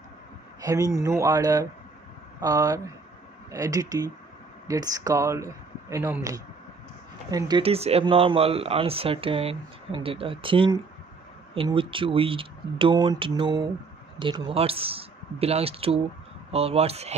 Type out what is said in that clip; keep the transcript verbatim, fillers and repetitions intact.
Having no order or identity, that's called anomaly. And that is abnormal, uncertain, and that a thing in which we don't know that what belongs to or what's